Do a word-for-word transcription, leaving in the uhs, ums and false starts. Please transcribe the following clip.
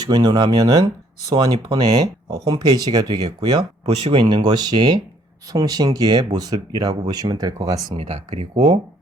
보시고 있는 화면은 스와니폰의 홈페이지가 되겠고요. 보시고 있는 것이 송신기의 모습이라고 보시면 될 것 같습니다. 그리고